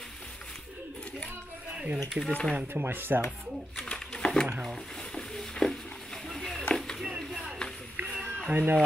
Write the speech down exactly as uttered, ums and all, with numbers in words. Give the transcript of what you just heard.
I'm gonna keep this one to myself, to my house. I know.